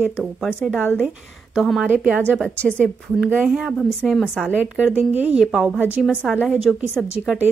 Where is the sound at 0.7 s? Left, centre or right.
Left.